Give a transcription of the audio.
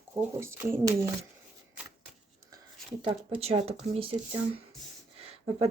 Когось і ні. І так, початок місяця.